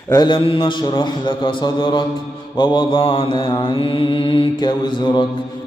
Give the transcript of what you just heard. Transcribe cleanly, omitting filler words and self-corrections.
ألم نشرح لك صدرك ووضعنا عنك وزرك.